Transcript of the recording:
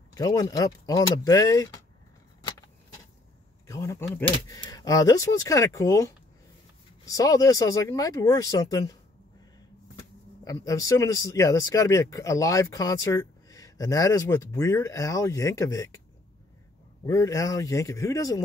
Going Up on the Bay. Going Up on the Bay. This one's kind of cool. Saw this, I was like, it might be worth something. I'm assuming this is, yeah, this has got to be a live concert. And that is with Weird Al Yankovic. Weird Al Yankovic. Who doesn't